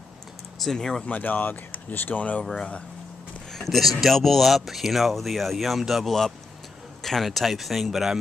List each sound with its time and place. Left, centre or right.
0.6 s speech: centre
1.0 s speech: left
2.5 s speech: centre
3.5 s speech: centre